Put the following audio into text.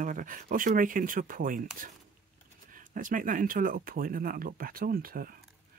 Or should we make it into a point? Let's make that into a little point and that'll look better, won't it?